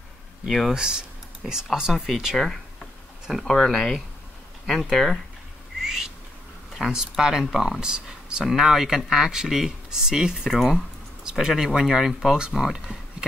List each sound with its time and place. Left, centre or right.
0.5 s speech: centre
0.7 s speech: centre
5.8 s bird: centre
6.9 s speech: centre
10.5 s speech: centre